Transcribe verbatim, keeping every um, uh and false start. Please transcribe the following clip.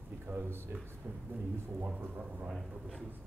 because it's been, been a useful one for a variety of purposes.